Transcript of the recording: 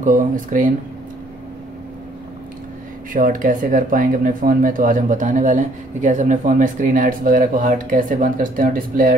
को screen short कैसे कर पाएंगे अपने फ़ोन में। तो आज हम बताने वाले हैं कि कैसे अपने फ़ोन में स्क्रीन एड्स वगैरह को हार्ड कैसे बंद कर सकते हैं और डिस्प्ले।